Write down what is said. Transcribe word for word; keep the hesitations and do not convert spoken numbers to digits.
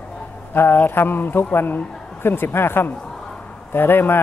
ทำทุกวันขึ้นสิบห้าค่ำ แต่ได้มา